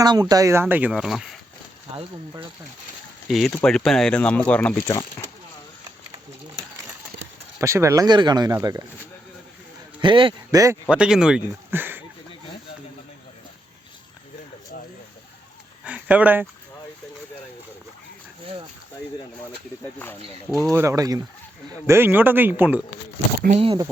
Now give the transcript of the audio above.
മുട്ടായി ഇതാണ്ടേക്കുന്നു ഒരെണ്ണം. അത് കുമ്പഴപ്പൻ. ഏത് പഴുപ്പനായാലും നമുക്ക് ഒരെണ്ണം പിച്ചണം. പക്ഷെ വെള്ളം കയറി കാണും ഇതിനകത്തൊക്കെ. ദേ ഒറ്റയ്ക്ക് ഇന്ന് ഒഴിക്കുന്നു. എവിടെ? ഓ, അവിടെ ഇരിക്കുന്നു. ദേ ഇങ്ങോട്ടൊക്കെ ഇപ്പോണ്ട്. അമ്മേ, എന്റെ.